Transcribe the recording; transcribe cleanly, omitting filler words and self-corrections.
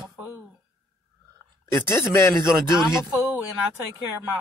A fool. If this man is going to do I'm a fool and I take care of my